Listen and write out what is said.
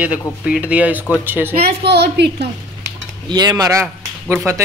ये देखो पीट दिया इसको अच्छे से। मैं इसको और पीटता हूँ। ये हमारा गुरफतेह।